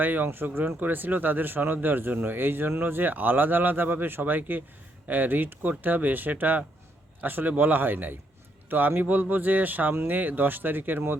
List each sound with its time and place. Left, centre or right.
0.0 s speech: right